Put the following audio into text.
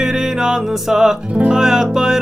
İnansa hayat.